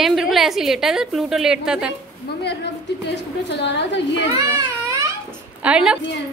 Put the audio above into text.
बिल्कुल ऐसे ही लेटा था, प्लूटो लेटता था। मम्मी अर्नब तेज स्कूटर चला रहा था ये। अर्नब।